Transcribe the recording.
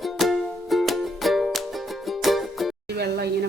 വെള്ളം ഇങ്ങനെ.